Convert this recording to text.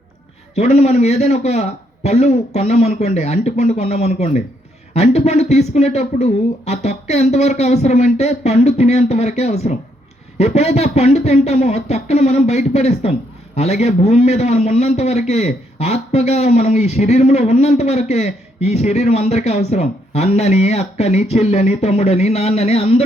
చూడండి, మనం ఏదైనా ఒక పళ్ళు కొన్నాం అనుకోండి, అంటిపండు కొన్నాం అనుకోండి, అంటిపండు తీసుకునేటప్పుడు ఆ తొక్క ఎంతవరకు అవసరం అంటే పండు తినేంత వరకే అవసరం. ఎప్పుడైతే ఆ పండు తింటామో తొక్కను మనం బయటపడేస్తాం. అలాగే భూమి మీద మనం ఉన్నంత వరకే, ఆత్మగా మనం ఈ శరీరంలో ఉన్నంత వరకే ఈ శరీరం అందరికీ అవసరం. అన్నని, అక్కని, చెల్లని, తమ్ముడని, నాన్నని అందరూ.